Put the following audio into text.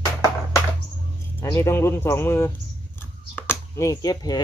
อันนี้ต้องรุ่นสองมือ นี่เก็บแผล